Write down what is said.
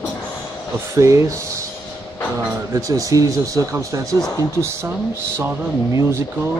a face, let's say a series of circumstances, into some sort of musical